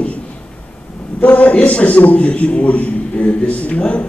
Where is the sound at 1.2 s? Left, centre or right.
Left.